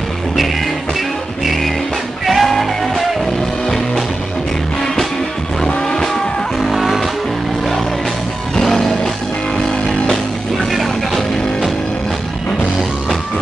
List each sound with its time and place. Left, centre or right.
1.4 s music: centre
5.7 s vehicle: centre
8.5 s music: centre
10.7 s music: centre